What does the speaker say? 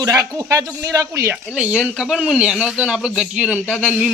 રાખું હાચું કે નહીં રાખું લ્યા? એટલે એને ખબર, હું નેનો હતો ને આપણે ગટીઓ રમતા હતા ને. મેં.